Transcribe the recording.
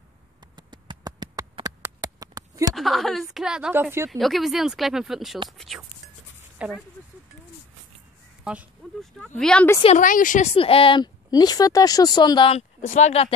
Vierten, alles klar, doch. Ja, vierten. Ja, okay, wir sehen uns gleich beim vierten Schuss. Wir haben ein bisschen reingeschissen. Nicht vierter Schuss, sondern das war gerade.